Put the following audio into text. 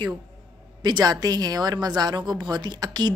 पे जाते हैं और मज़ारों को बहुत ही अकीदत।